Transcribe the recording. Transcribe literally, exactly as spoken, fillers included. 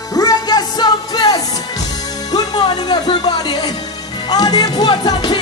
Reggae Sumfest. Good morning, everybody. All the important.